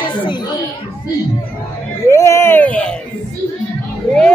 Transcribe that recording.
To see you. Yes. Yes.